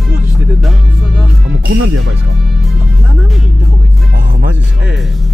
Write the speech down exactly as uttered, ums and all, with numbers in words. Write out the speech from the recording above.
工事してて段差が。あ、もうこんなんでやばいですか。ま、斜めに行った方がいいですね。ああ、マジですか。ええ。